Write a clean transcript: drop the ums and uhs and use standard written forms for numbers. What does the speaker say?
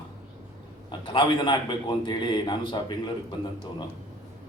ಕಲಾವಿದನಾಗಬೇಕು ಅಂತೇಳಿ ನಾನು ಸಹ ಬೆಂಗಳೂರಿಗೆ ಬಂದಂಥವನು.